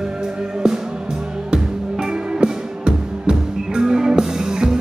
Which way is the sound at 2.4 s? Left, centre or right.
Right.